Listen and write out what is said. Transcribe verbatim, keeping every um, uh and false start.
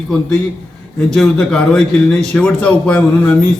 कोणतीही यांच्याविरुद्ध कारवाई केली नाही. शेवटचा उपाय म्हणून आम्ही.